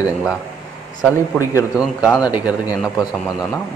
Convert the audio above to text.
புரியுதுங்களா? சளி பிடிக்கிறதுக்கும் காது அடைக்கிறதுக்கும் என்னப்பா சம்மந்தம்னா,